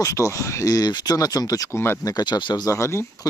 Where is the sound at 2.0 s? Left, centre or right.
Left.